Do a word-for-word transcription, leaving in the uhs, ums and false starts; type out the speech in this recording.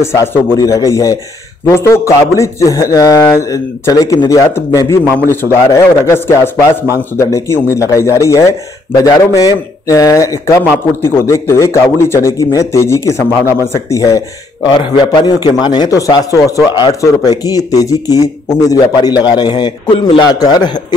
सात सौ बोरी रह गई है। दोस्तों, काबुली चने की निर्यात में भी मामूली सुधार है और अगस्त के आसपास मांग सुधरने की उम्मीद लगाई जा रही है। बाजारों में कम आपूर्ति को देखते हुए काबुली चने की में तेजी की संभावना बन सकती है और व्यापारियों के माने तो सात सौ आठ सौ रुपए की तेजी की उम्मीद व्यापारी लगा रहे हैं। कुल मिलाकर।